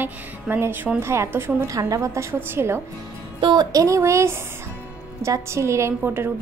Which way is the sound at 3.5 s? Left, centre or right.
Right.